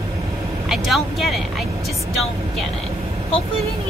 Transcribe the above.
I don't get it. I just don't get it. Hopefully they